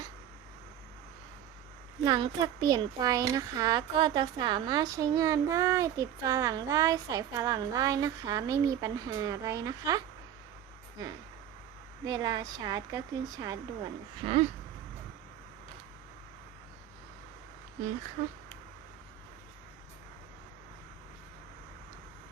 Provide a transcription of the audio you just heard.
หลังจากเปลี่ยนไปนะคะ ก็จะสามารถใช้งานได้ติดฝาหลังได้ใส่ฝาหลังได้นะคะ ไม่มีปัญหาอะไรนะคะ เวลาชาร์จก็ขึ้นชาร์จด่วนนะคะ นี่นะคะ